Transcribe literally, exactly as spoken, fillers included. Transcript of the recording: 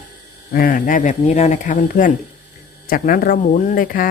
อ่าได้แบบนี้แล้วนะคะเพื่อนๆ จากนั้นเราหมุนเลยค่ะ